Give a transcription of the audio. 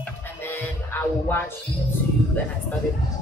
And then I will watch YouTube, and I started.